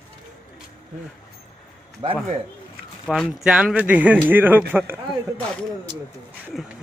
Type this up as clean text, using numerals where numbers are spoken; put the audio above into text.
92। 95 0।